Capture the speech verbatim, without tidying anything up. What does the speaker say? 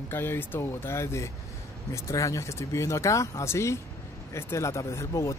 Nunca había visto Bogotá desde mis tres años que estoy viviendo acá, así. Este es el atardecer Bogotá.